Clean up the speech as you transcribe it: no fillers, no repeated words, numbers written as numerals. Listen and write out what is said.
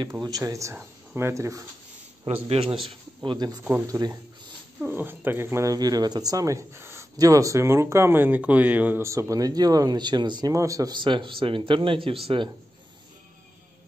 Получається метрів розбіжність один в контурі. Ну, так як мене вірив этот самий. Ділав своїми руками, ніколи його особо не ділав, нічим не займався, все в інтернеті, все.